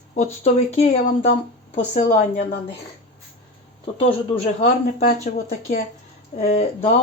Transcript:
Оцтовики, я вам дам посилання на них. То теж дуже гарне печиво таке.